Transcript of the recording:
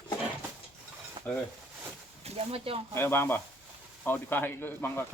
เฮ้ย เดี๋ยวมาจองเขา เฮ้ย บางบ่ เอาดีกว่าให้บาง